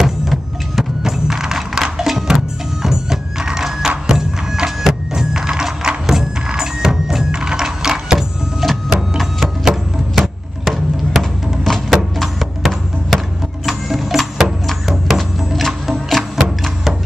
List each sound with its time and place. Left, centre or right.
0.0 s music: centre